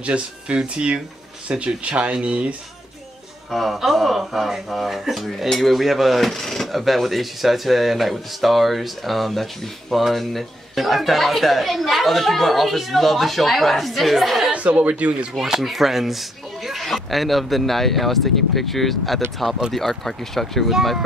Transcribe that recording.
Just food to you since you're Chinese. Ha, ha, ha, ha. Anyway, we have a event with HCSI today, a night with the stars. That should be fun. And I found out that other people in my office love the show Friends too. So what we're doing is watching Friends. End of the night, and I was taking pictures at the top of the ARC parking structure with my